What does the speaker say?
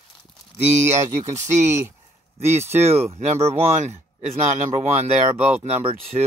As you can see, these two, number one is not number one. They are both number two.